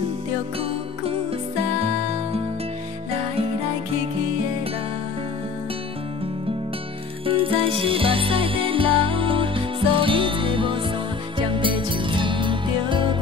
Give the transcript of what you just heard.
著久久捎，来来去去的人，不知是目屎在流，所以找无线，占地树藏著。